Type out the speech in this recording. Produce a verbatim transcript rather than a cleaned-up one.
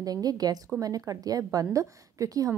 देंगे। गैस को मैंने कर दिया है बंद, क्योंकि हम।